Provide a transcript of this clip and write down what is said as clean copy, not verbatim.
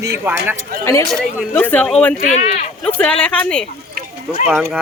ดีกว่านะ อันนี้ลูกเสือโอวัลติน ลูกเสืออะไรครับนี่ ลูกกรครับ